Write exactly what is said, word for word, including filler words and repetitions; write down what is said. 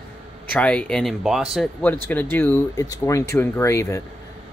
Try and emboss it. What it's gonna do, it's going to engrave it.